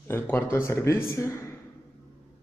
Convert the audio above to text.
El cuarto de servicio.